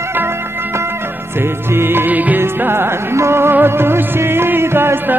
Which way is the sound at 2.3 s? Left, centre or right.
Right.